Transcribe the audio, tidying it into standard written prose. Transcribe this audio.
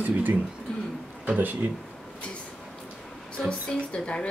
Still eating? What does she eat? This. So since the diarrhea.